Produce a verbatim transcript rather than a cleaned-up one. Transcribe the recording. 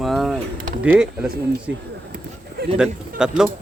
Di, alas onse. Da- tatlo.